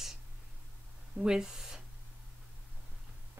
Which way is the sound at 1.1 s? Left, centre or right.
Centre.